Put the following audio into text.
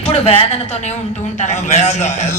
ఎప్పుడు వేదనతోనే ఉంటూ ఉంటారండి. వేద.